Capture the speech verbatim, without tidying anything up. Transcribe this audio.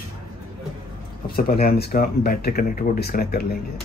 सबसे पहले हम इसका बैटरी कनेक्टर को डिस्कनेक्ट कर लेंगे।